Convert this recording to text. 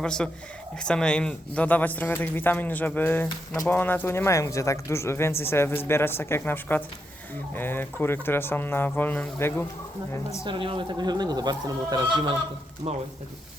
Po prostu chcemy im dodawać trochę tych witamin, żeby, no bo one tu nie mają gdzie tak dużo więcej sobie wyzbierać, tak jak na przykład kury, które są na wolnym biegu. No więc nie mamy tego zielonego za bardzo, no bo teraz zima, to mało jest tego.